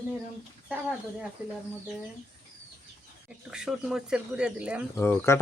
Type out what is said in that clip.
এরকম চাপা ধরে আছিল এর মধ্যে একটু শুট মরিচের গুঁড়ে দিলাম। ও কাটা।